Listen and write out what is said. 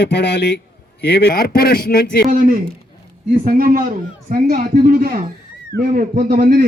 పడాలి. ఏవి కార్పొరేషన్ నుంచి ఈ సంఘం వారు సంఘ అతిథులుగా మేము కొంతమందిని.